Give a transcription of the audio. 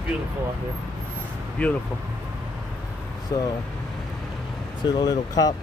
Beautiful out here. Beautiful. So, see the little cop.